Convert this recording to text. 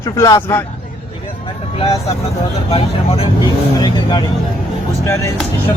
Plus ভাই। TVS metro plus আপনার 2022-এর model, disk ব্রেকের গাড়ি, কুষ্টিয়া রেজিস্ট্রেশন।